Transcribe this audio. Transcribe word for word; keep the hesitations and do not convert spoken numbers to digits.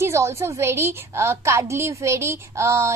Is also very uh, cuddly, very uh,